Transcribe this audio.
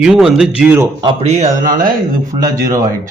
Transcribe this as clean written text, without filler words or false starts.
U வந்து 0 அப்படி, அதனால இது ஃபுல்லாக 0 ஆயிடுச்சு.